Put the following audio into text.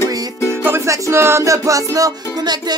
Breathe. A reflection on the personal, connecting.